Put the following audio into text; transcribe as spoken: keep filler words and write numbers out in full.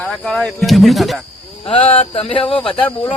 કાળા કાળા એટલે નહીં દેખાતા. હા, તમે હવે વધારે બોલો.